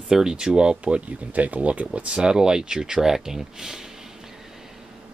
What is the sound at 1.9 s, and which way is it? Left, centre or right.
Speech, right.